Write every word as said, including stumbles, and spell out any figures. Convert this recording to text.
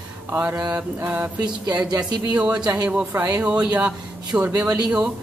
और फ़िश जैसी भी हो, चाहे वो फ्राई हो या शोरबे वाली हो।